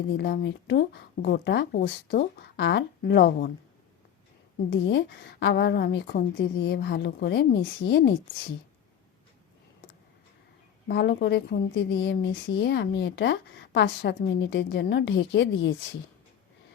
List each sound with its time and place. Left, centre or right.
0.2 s speech: left
4.7 s speech: left
10.8 s speech: left